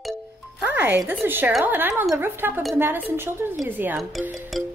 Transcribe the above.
Hi, this is Cheryl, and I'm on the rooftop of the Madison Children's Museum.